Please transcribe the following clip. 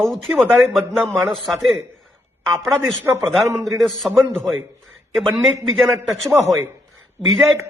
સૌથી વધારે બદનામ માણસ સાથે આપણા દેશના પ્રધાનમંત્રીને સંબંધ હોય, એ બંને એકબીજાના ટચમાં હોય. બીજા એક.